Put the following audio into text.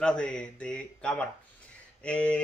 De cámara.